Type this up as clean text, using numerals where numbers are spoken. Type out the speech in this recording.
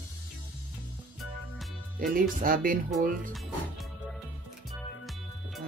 The leaves are being held.